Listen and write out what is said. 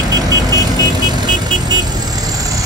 (no speech)